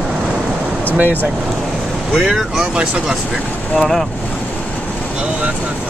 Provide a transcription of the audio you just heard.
It's amazing. Where are my sunglasses, Nick? I don't know. Well, that's not fun.